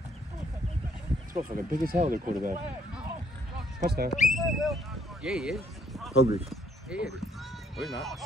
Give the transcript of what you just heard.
This motherfucker big as hell, their quarterback. Touchdown. Yeah, he is. Hungry. Yeah, he is. No, he's not.